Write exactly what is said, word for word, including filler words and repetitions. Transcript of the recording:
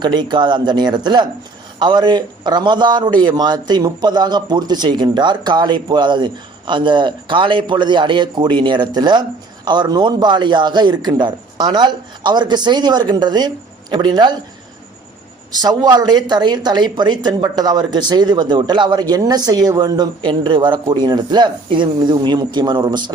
கிடைக்காத அந்த நேரத்தில் அவர் ரமதானுடைய மாதத்தை முப்பதாக பூர்த்தி செய்கின்றார். காலை போ அதாவது அந்த காலை பொழுதை அடையக்கூடிய நேரத்தில் அவர் நோன்பாளியாக இருக்கின்றார். ஆனால் அவருக்கு செய்தி வருகின்றது எப்படின்றால், சவ்வாலுடைய தரையில் தலைப்பறை தென்பட்டது அவருக்கு செய்து வந்துவிட்டால் அவர் என்ன செய்ய வேண்டும் என்று வரக்கூடிய நேரத்தில் இது இது மிக முக்கியமான ஒரு மசலா.